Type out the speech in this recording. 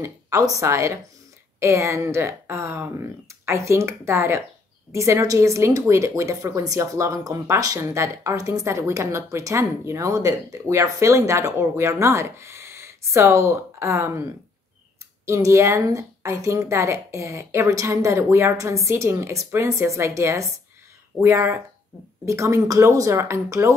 Outside. And I think that this energy is linked with the frequency of love and compassion, that are things that we cannot pretend, you know, that we are feeling that or we are not. So in the end, I think that every time that we are transiting experiences like this, we are becoming closer and closer.